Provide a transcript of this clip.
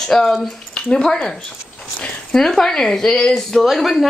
New partners. New partners. It is the Lego Brick.